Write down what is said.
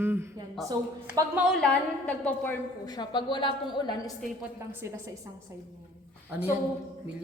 Yan. So, pag maulan, nagpo-form po siya. Pag wala pong ulan, stay put lang sila sa isang side na yan. Ano yan?